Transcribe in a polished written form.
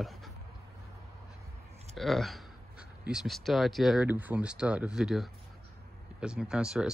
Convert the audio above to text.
At least mi start here already before mi start the video. As you can see,